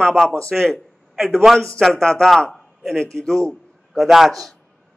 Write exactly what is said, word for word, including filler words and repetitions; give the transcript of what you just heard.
મા બાપ હશે, એડવાન્સ ચાલતા હતા. એને કીધું કદાચ.